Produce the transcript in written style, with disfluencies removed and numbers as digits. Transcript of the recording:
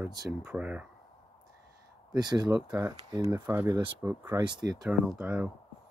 Words in prayer. This is looked at in the fabulous book, Christ the Eternal Tao.